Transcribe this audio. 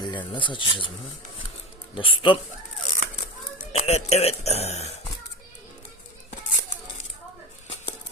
Nasıl açacağız bunu? Dostum. Evet.